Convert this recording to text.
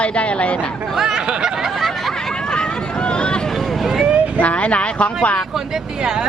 ได้อะไรน่ะ ไหนไหนของฝาก คนเตี้ย